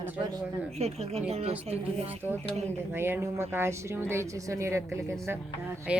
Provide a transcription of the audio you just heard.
నీకు స్తుతులు స్తోత్రములు దేవా. అయ్యా, నువ్వు మాకు ఆశ్రయం దయచేసావు నీ రెక్కల కింద అయ్యా.